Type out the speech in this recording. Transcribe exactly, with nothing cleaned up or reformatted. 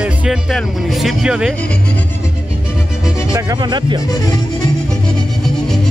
Perteneciente al municipio de Tangamandapio.